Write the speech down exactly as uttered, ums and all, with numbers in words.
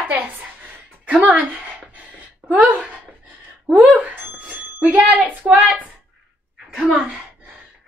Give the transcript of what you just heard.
This. Come on. Woo. Woo. We got it. Squats. Come on.